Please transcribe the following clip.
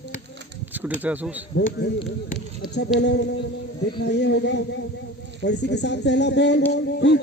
Scooty. बहुत ही अच्छा bowler देखना ये होगा। और इसी के साथ पहला बॉल।